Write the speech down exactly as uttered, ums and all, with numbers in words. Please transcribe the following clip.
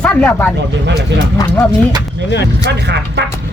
ฟันแล้วบาดนี้ รอบนี้มาแล้วพี่น้อง อืมรอบนี้ เนื้อฟันขาดปัด